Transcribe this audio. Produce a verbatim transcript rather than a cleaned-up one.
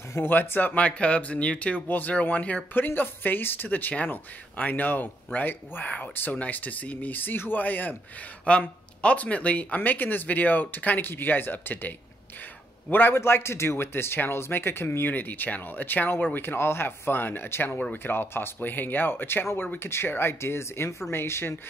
What's up, my Cubs and YouTube? Wolf zero one here, putting a face to the channel. I know, right? Wow, it's so nice to see me, see who I am. Um, ultimately, I'm making this video to kind of keep you guys up to date. What I would like to do with this channel is make a community channel, a channel where we can all have fun, a channel where we could all possibly hang out, a channel where we could share ideas, information,